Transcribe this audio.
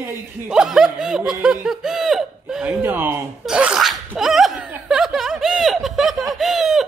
How you kiss again? You ready? Hang on.